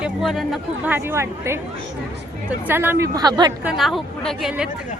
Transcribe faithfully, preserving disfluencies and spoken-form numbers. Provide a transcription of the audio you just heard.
ते पोरांना खूप भारी वाटते. तर चला, मी भा- भटकन आहो, पुढे गेलेत.